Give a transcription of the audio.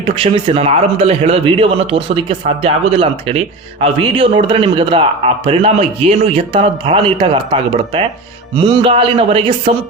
ಕ್ಷಮಿಸಿ, ನಾನು ಆರಂಭದಲ್ಲೇ ಹೇಳಿದ ವಿಡಿಯೋವನ್ನು ತೋರಿಸೋದಕ್ಕೆ ಸಾಧ್ಯ ಆಗೋದಿಲ್ಲ ಅಂತ ಹೇಳಿ. ಆ ವಿಡಿಯೋ ನೋಡಿದ್ರೆ ನಿಮ್ಗೆ ಅದರ ಆ ಪರಿಣಾಮ ಏನು ಎತ್ತ ಅನ್ನೋದು ಬಹಳ ನೀಟಾಗಿ ಅರ್ಥ ಆಗಿಬಿಡುತ್ತೆ. ಮುಂಗಾಲಿನವರೆಗೆ.